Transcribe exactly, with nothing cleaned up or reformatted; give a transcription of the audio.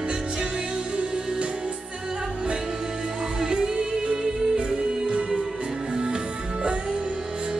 That you used to love me. When